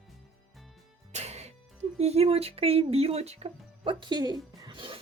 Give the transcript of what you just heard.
Гілочка і білочка. Окей.